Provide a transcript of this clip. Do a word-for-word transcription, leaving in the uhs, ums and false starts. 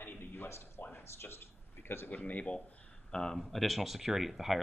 Any of the U S deployments, just because it would enable um, additional security at the higher.